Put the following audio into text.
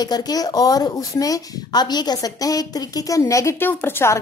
लेकर के, और उसमें आप ये कह सकते हैं एक तरीके का नेगेटिव प्रचार।